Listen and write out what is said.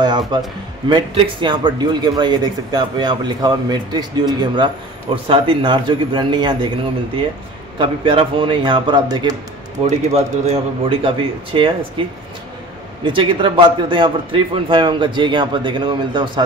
यहाँ पर मैट्रिक्स, यहाँ पर ड्यूल कैमरा ये देख सकते हैं आप, यहाँ पर लिखा हुआ matrix dual camera और साथ ही नार्जो की ब्रांडिंग यहाँ देखने को मिलती है। काफ़ी प्यारा फ़ोन है। यहाँ पर आप देखें बॉडी की बात करते हैं, यहाँ पर बॉडी काफ़ी अच्छी है इसकी। नीचे की तरफ बात करते हैं, यहाँ पर 3.5 mm का जैक यहाँ पर देखने को मिलता है और साथ।